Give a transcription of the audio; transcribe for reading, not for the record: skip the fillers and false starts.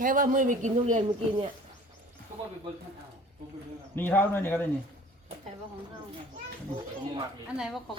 ค่ว่ามือไปกินทุเรียนเมื่อกี้เนี่ย นี่เท่าหน่อยนี่ก็ได้นี่ แต่ว่าของเรา อันไหนว่าของ